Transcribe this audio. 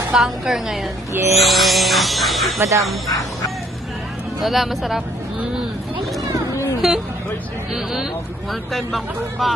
Bunker ngayon. Yeah. Madam. Wala, masarap. One time bangko ka.